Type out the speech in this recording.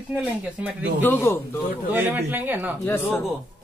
कितने लेंगे सिमेट्रिक? दो को। दो एलिमेंट लेंगे ना? Yes, दो को।